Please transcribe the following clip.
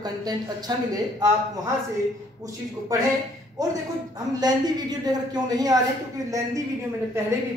Content अच्छा मिले, आप वहां से उस चीज़ को पढ़ें। और देखो, हम लेंदी वीडियो लेकर क्यों नहीं आ रहे हैं, क्योंकि लेंदी वीडियो मैंने पहले भी